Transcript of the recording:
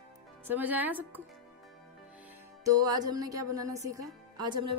समझ आया सबको? तो आज हमने क्या बनाना सीखा? आज हमने